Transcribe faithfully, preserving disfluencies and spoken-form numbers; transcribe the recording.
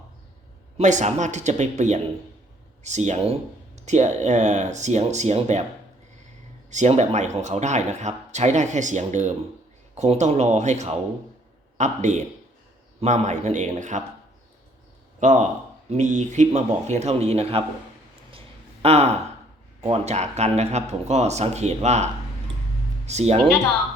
ไม่สามารถที่จะไปเปลี่ยนเสียงที่เอ่อเสียงเสียงแบบเสียงแบบใหม่ของเขาได้นะครับ ใช้ได้แค่เสียงเดิม คงต้องรอให้เขาอัปเดตมาใหม่นั่นเองนะครับ ก็มีคลิปมาบอกเพียงเท่านี้นะครับ อ่า ก่อนจากกันนะครับ ผมก็สังเกตว่าเสียง หน้าจอ